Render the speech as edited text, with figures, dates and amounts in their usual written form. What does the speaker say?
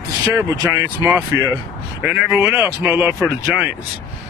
To share with Giants Mafia and everyone else my love for the Giants.